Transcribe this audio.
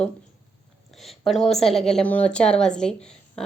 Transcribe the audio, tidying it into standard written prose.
पण ववसायला गेल्यामुळं 4 वाजले.